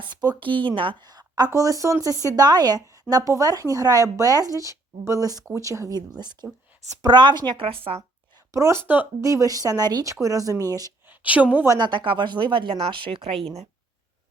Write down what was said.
Спокійна, а коли сонце сідає, на поверхні грає безліч блискучих відблисків. Справжня краса. Просто дивишся на річку і розумієш, чому вона така важлива для нашої країни.